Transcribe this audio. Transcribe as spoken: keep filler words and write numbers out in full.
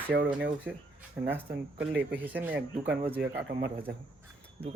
સેવડો ને એવું છે. નાસ્તો કરી લઈ, પછી છે ને એક દુકાન બાજુ એક આટો મારવા જાઉં. દુકાન.